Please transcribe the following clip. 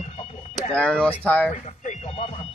The Iron Horse tire.